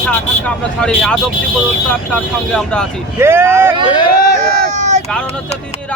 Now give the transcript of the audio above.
আকাঙ্ক্ষা আমরা ছাড়ি, আজ অব্দি পর্যন্ত তার সঙ্গে আমরা আছি। কারণ হচ্ছে তিনি।